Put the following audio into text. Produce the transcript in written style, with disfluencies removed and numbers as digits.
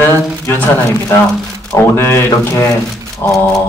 윤산하입니다. 오늘 이렇게